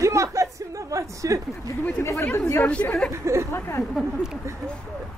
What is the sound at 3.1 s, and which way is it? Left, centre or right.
Speech, right.